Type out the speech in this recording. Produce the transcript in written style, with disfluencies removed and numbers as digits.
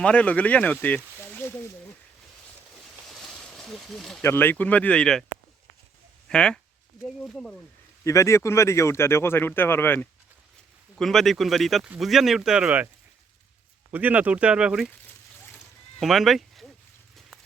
আমারে লগে লইয়া নেওতে। ইয়াল্লা, ই কুনবাদি যাইরায়? হ্যাঁ? ইবাদি কুনবাদি গিয়া উঠতে? দেখো চাইন, উঠতে পারবায় নি? কুনবাদি, কুনবাদি? ইতা বুঝিয়া নি উঠতে পারবায়? বুঝিয়া না তো উঠতে পারবায় করি। হুমায়ুন ভাই?